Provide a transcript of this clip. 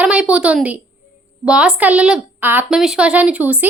అయిపోతుంది. బాస్ కళ్ళలో ఆత్మవిశ్వాసాన్ని చూసి.